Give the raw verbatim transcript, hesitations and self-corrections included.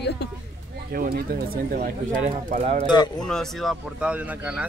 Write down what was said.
Qué bonito se siente va a escuchar esas palabras. Uno ha sido aportado de una canasta.